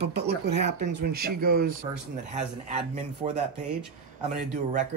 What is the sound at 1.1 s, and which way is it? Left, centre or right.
Speech, right.